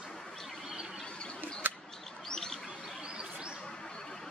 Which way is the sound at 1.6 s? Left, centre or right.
Right.